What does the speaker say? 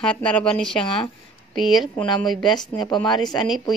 Hot na ra ba ni siya nga pear? Kung namoy best nga pamaris ani.